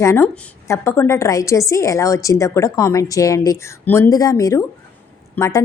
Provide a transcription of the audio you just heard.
తప్పకుండా ట్రై చేసి ఎలా వచ్చిందో కూడా కామెంట్ చేయండి. ముందుగా మీరు మటన్.